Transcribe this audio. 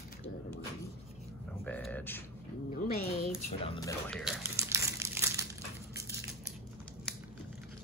Good one. No badge. No badge. Go down the middle here.